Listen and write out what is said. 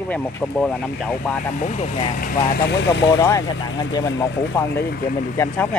Giúp em một combo là 5 chậu 340 ngàn. Và trong cái combo đó em sẽ tặng anh chị mình một hũ phân để anh chị mình chăm sóc nha.